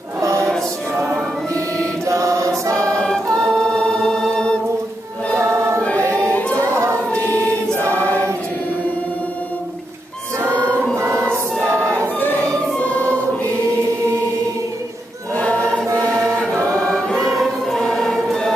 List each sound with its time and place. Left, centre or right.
0.2 s music: right
2.0 s choir: right
3.3 s choir: centre
6.5 s choir: right
7.1 s choir: left
10.4 s choir: right
15.3 s choir: left; by 18.5 s centre